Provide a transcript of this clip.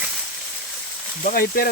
बघा ही पेर.